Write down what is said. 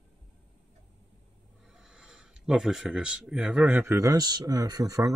Lovely figures. Yeah, very happy with those from Front.